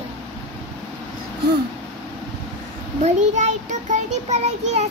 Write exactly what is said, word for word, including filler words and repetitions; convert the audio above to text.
हाँ, बड़ी राइड तो करनी पड़ेगी।